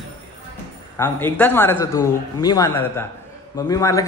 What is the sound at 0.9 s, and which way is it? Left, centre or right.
A man's voice, centre.